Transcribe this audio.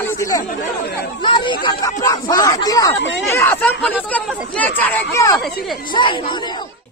नारी का कपड़ा फाड़ दिया। ये असम पुलिस का नेचर है क्या?